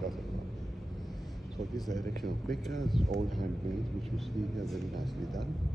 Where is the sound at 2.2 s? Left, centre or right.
Centre.